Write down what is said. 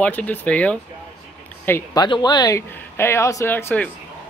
Watching this video. Hey, by the way, hey, also actually.